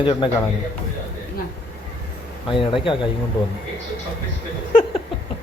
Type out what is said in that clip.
ചേട്ടനെ കാണാൻ അതിനിടയ്ക്ക് ആ കൈ കൊണ്ട് വന്നു.